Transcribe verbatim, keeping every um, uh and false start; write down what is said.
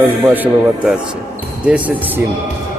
Бачили в атаці. десять сім.